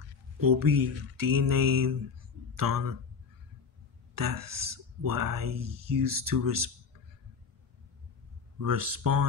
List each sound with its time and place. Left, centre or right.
0.5 s speech: right
4.1 s speech: right
8.5 s speech: right